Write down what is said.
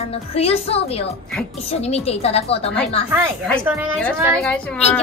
冬装備を一緒に見ていただこうと思います。はい、よろしくお願いします。よろしくお願いします。いき